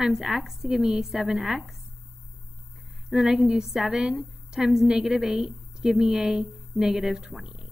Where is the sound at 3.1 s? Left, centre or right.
Centre.